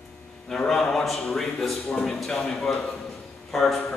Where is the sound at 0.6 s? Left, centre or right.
Centre.